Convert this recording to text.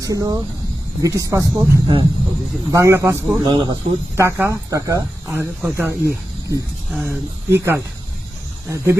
ছিল British passport, Bangla passport, Bangla passport, টাকা, টাকা, আর কয়টা ই কার্ড, ডেবিট।